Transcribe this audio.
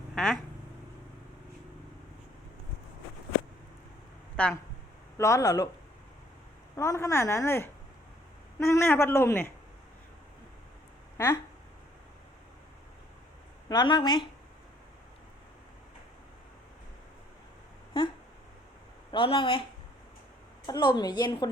ฮะ ตัง ร้อนเหรอลูก ร้อนขนาดนั้นเลย นั่งหน้าพัดลมเนี่ย ฮะ ร้อนมากไหม ฮะ ร้อนมากไหม พัดลมเนี่ยเย็นคน